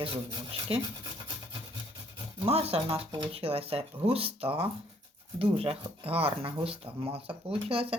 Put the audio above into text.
Зубочки. Маса у нас вийшла густа, дуже гарна густа маса вийшла.